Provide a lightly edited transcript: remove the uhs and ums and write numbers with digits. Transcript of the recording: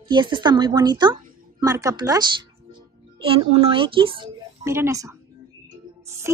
Y este está muy bonito, marca Plush, en 1X. Miren eso.